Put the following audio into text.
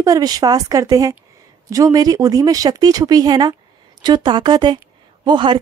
पर विश्वास करते हैं। जो मेरी उदी में शक्ति छुपी है ना, जो ताकत है, वो हर।